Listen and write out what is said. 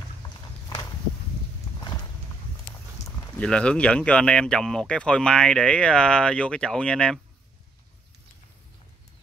Vậy là hướng dẫn cho anh em trồng một cái phôi mai để vô cái chậu nha anh em.